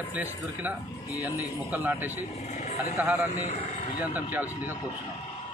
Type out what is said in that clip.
Place దొరికినా ఈ అన్ని మొక్కలు నాటేసి హరితహారాన్ని విజయవంతం చేయాల్సిందిగా కోరుతున్నాం.